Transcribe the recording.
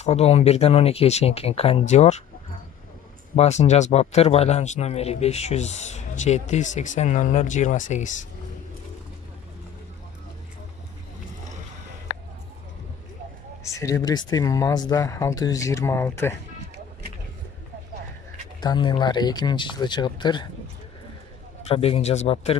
Расходу 11ден 12ге чейин экен. Кондер. Баасын жазбаптыр. Байланыш номери 507 80 00 28. Серебристый Mazda 626. Данныйлары 2000 жылы чыгыптыр. Пробегин жазбаптыр.